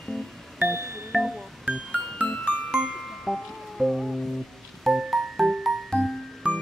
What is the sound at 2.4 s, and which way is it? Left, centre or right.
Music, left.